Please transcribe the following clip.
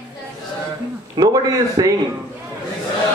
Nobody is saying.